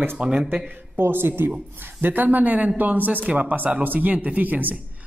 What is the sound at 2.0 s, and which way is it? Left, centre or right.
A man's voice, right.